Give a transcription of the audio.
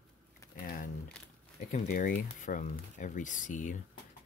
And it can vary from every seed.